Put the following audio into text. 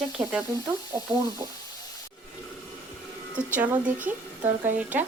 খেতেও কিন্তু অপূর্ব। তো চলো দেখি তরকারিটা।